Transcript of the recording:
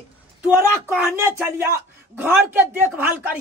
तोरा कहने चलिया घर के देखभाल करी।